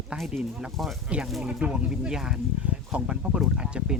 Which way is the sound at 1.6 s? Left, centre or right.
Centre.